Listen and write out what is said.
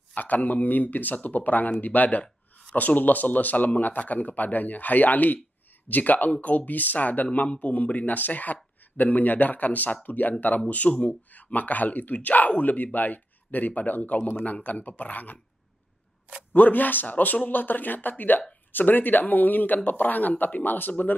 Akan memimpin satu peperangan di Badar. Rasulullah SAW mengatakan kepadanya, "Hai Ali, jika engkau bisa dan mampu memberi nasihat dan menyadarkan satu di antara musuhmu, maka hal itu jauh lebih baik daripada engkau memenangkan peperangan." Luar biasa, Rasulullah ternyata sebenarnya tidak menginginkan peperangan, tapi malah sebenarnya